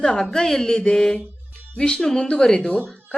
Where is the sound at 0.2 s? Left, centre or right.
Centre.